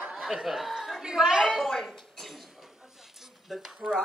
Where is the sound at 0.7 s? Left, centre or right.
Centre.